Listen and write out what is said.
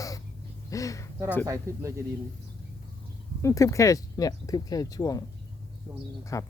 ถ้าเราใส่ทึบเลยจะดีไหม ทึบแค่เนี่ยทึบแค่ช่วง ช่วงนี้นะ ครับ